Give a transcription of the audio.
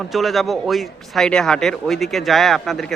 চলে যাব ওই সাইডে হাটের ওইদিকে যায় আপনাদেরকে।